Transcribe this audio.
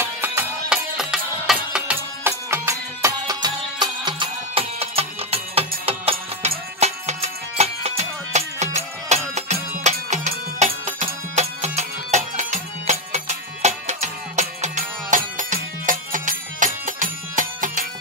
(no speech)